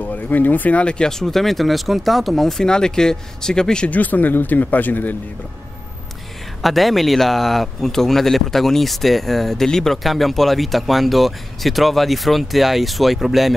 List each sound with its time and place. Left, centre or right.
0.0 s speech: left; by 1.1 s centre
1.2 s speech: centre
3.9 s speech: left
6.6 s speech: centre